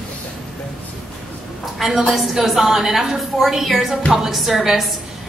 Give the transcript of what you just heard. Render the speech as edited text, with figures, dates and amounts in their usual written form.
And the list goes on. And after 40 years of public service,